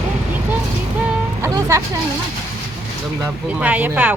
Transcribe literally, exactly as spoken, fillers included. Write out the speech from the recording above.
เอาโทรศัพท์เครื่องนี้มา สำหรับผู้ สิถ่ายอย่าเฝ้า